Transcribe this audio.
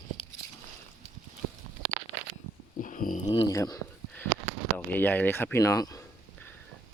นี่ครับ ดอกใหญ่ๆเลยครับพี่น้อง